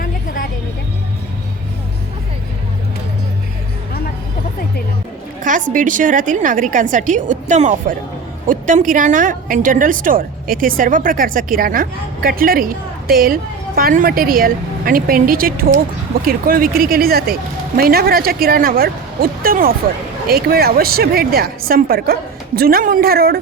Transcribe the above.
आणलेत ना दाद्याने त्या. आम्हाला इथं बसायचंय ना. खास बीड शहरातील नागरिकांसाठी उत्तम ऑफर. उत्तम किराणा and general store येथे सर्व प्रकारचा किराणा, कटलरी, तेल, पान मटेरियल आणि पेंडीचे ठोक व किरकोळ विक्री केली जाते. महिनाभराच्या किराणावर उत्तम ऑफर. एक वेळ अवश्य भेट द्या. संपर्क: जुना मुंढा रोड.